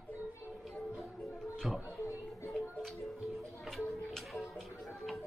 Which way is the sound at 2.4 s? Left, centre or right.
Centre.